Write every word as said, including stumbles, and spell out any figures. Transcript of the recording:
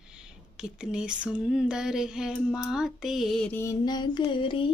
कितनी सुंदर है माँ तेरी नगरी।